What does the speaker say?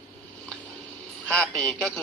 5 ปีก็คือ